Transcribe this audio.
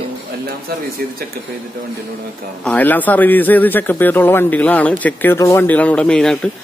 എല്ലാം സർവീസ് ചെയ്ത് ചെക്കപ്പ് ചെയ്തിട്ട് വണ്ടികളോട് വെക്കാറുണ്ട്. എല്ലാം സർവീസ് ചെയ്ത് ചെക്കപ്പ് ചെയ്തിട്ടുള്ള വണ്ടികളാണ്, ചെക്ക് ചെയ്തിട്ടുള്ള വണ്ടികളാണ് ഇവിടെ മെയിനായിട്ട്.